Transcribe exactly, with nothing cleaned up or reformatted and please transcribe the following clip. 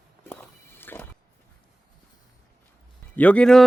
여기는.